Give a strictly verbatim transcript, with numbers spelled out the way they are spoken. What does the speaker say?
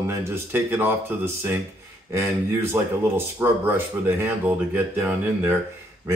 And then just take it off to the sink and use like a little scrub brush with a handle to get down in there.